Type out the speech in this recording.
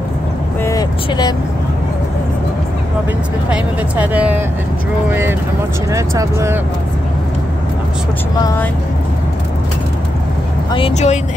We're chilling. Robin's been playing with her teddy and drawing and watching her tablet. I'm just watching mine. Are you enjoying